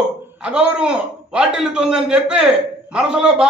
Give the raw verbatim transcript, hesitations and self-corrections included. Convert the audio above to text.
అగౌరవం వాటిల్లుతుందని చెప్పి మనసులో.